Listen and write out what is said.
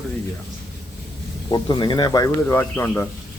ഇരിക്കുക, പൊട്ടുന്നു. ഇങ്ങനെ ബൈബിളിൽ ഒരു വാക്യമുണ്ട്.